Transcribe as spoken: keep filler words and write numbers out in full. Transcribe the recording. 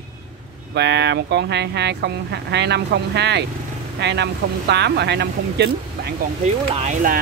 Và một con hai hai không hai năm không hai, hai năm không tám và hai năm không chín. Bạn còn thiếu lại là.